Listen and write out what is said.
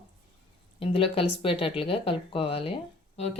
ఇందులో కలిసిపోయేటట్లుగా కలుపుకోవాలి. ఓకే.